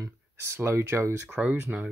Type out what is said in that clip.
Slow Joe's Crow's Nose.